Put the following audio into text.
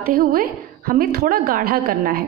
हुए हमें थोड़ा गाढ़ा करना है।